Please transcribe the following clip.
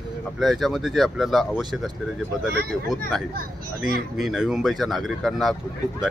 आपल्या याच्यामध्ये जे आपल्याला आवश्यक असलेले जे बदल आहेत ते होत नाहीत. आणि मी नवी मुंबईच्या नागरिकांना खूप खूप.